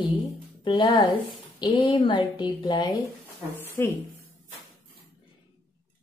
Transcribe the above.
Plus A multiply C.